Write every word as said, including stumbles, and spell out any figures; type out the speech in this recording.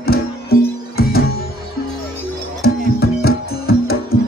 (no speech)